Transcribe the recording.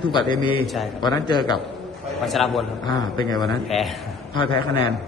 ทูปะเตมี ใช่ครับ วันนั้นเจอกับ วัชรพลครับ เป็นไงวันนั้น แพ้ พ่ายแพ้คะแนน